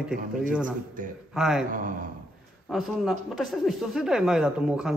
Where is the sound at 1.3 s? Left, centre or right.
Centre.